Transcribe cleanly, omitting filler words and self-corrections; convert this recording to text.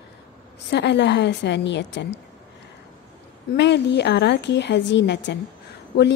سألها ثانية: ما لي أراك حزينة؟